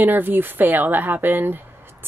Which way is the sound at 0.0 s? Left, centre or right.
Right.